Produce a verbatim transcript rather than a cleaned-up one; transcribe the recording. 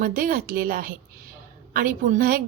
मध्ये घातलेला आहे आणि पुन्हा एक.